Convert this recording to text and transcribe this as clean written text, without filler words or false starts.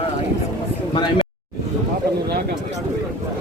మన.